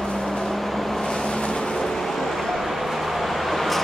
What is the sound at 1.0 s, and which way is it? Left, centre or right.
Vehicle, left.